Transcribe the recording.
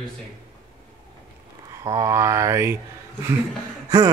Hi.